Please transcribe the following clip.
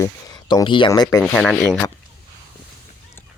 ตรงที่ยังไม่เป็นแค่นั้นเองครับ